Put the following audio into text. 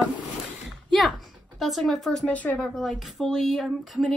Yeah, that's like my first mystery I've ever like fully, I'm committing.